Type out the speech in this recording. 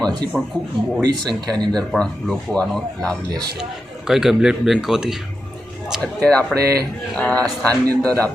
હજી પણ ખૂબ મોટી સંખ્યાની અંદર પણ લોકો આનો લાભ લેશે. કઈ કઈ બ્લડ બેંક હતી? અત્યારે આપણે આ સ્થાનની અંદર.